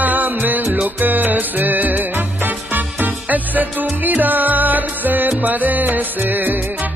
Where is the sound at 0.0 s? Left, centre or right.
Right.